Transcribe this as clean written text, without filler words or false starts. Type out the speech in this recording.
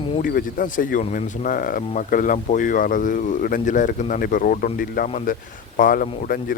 மூடி வச்சு தான் செய்யணும். என்ன சொன்னால் மக்கள் எல்லாம் போய் வர்றது இடைஞ்சலாக இருக்குன்னு தானே. இப்போ ரோட்டு ஒன்று இல்லாமல் அந்த பாலம் உடைஞ்சி.